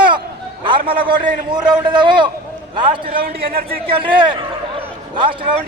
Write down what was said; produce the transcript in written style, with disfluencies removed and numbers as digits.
Normal ಆಗಿ ಓಡ್ರಿ. ಇನ್ನು ಮೂರು ರೌಂಡ್ ಅದಾವು. Last round energy ಕೇಳ್ರಿ, ಲಾಸ್ಟ್ ರೌಂಡ್.